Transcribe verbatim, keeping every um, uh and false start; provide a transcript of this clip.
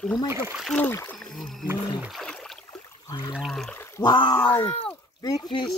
Oh my God. Oh. Yeah. Wow. Big fish.